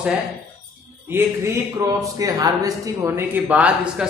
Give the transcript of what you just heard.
है। ये खरीफ क्रॉप्स के हार्वेस्टिंग होने के बाद इसका।